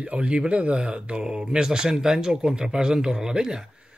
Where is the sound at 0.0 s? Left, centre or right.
Right.